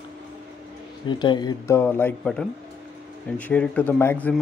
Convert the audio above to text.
Hit the like button and share it to the maximum.